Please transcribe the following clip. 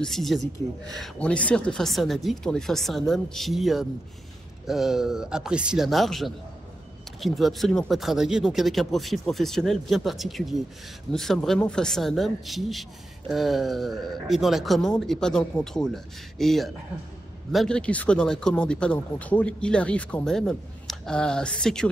Sizia Ziké. On est certes face à un addict, on est face à un homme qui apprécie la marge, qui ne veut absolument pas travailler, donc avec un profil professionnel bien particulier. Nous sommes vraiment face à un homme qui est dans la commande et pas dans le contrôle. Et malgré qu'il soit dans la commande et pas dans le contrôle, il arrive quand même à sécuriser.